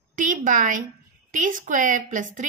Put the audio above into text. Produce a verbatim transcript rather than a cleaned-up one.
T by t square plus three.